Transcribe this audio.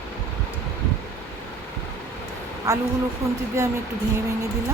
আলুগুলো খুন্তি দিয়ে আমি একটু ভেঙে ভেঙে দিলাম।